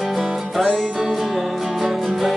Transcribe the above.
Idle on the